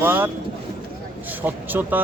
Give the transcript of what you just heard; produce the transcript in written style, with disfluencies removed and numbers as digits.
আবার স্বচ্ছতা।